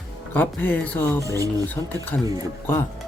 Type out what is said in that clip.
카페에서 메뉴 선택하는 곳과